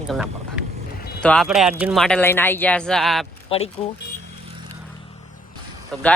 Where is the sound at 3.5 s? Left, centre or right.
Centre.